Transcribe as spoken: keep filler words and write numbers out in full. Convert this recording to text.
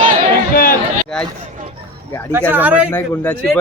गाडी काय जमत नाही गुंडाची.